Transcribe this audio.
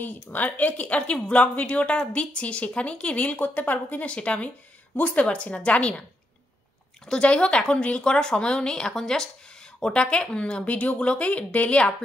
আর কি ব্লগ ভিডিওটা দিচ্ছি সেখানেই কি রিল করতে পারবো কিনা সেটা আমি বুঝতে পারছি না, জানি না। তো যাই হোক, এখন রিল করার সময়ও নেই, এখন জাস্ট ওটাকে ভিডিওগুলোকেই ডেলি।